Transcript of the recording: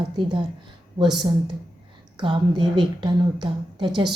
साथीदार वसंत. कामदेव एकटा नव्हता. त्याच्या.